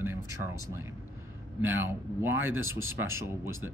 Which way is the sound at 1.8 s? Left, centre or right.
Centre.